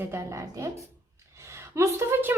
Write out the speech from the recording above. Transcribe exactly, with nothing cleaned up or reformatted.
Ederlerdi. Mustafa Kemal.